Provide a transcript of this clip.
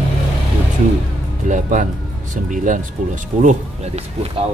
7, 8, 9, 10, 10, berarti 10 tahun.